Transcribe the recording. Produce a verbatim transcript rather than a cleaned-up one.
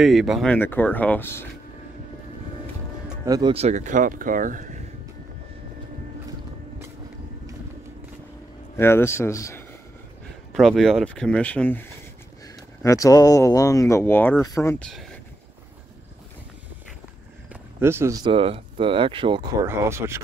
Behind the courthouse. That looks like a cop car. Yeah, this is probably out of commission. That's all along the waterfront. This is the, the actual courthouse, which